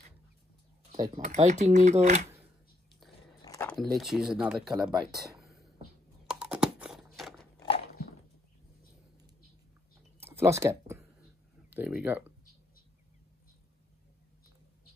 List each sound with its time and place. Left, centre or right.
0.9 s speech: centre
1.2 s speech: right
3.0 s biting: centre
3.4 s a sound: centre
3.7 s speech: centre
5.4 s a sound: centre
7.5 s biting: centre
10.2 s a sound: centre
11.7 s speech: centre